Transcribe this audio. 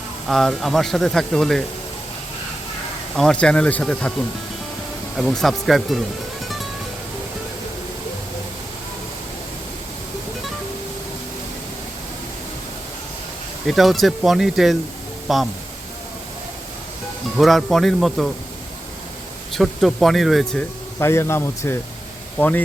আর আমার সাথে থাকতে হলে আমার চ্যানেলের সাথে থাকুন এবং সাবস্ক্রাইব করুন। এটা হচ্ছে পনিটেল পাম, ঘোড়ার পনির মতো ছোট্ট পনি রয়েছে, তাই এর নাম হচ্ছে পনি।